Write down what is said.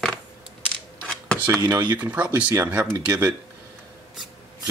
So, you know, you can probably see I'm having to give it